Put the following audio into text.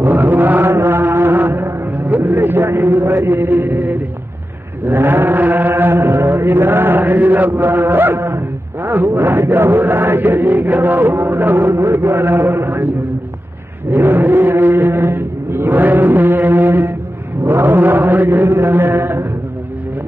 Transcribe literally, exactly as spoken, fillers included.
وهو على كل شيء قدير. لا إله إلا الله وحده لا شريك له، له الملك وله الحمد، يحيي ويميت وهو حي.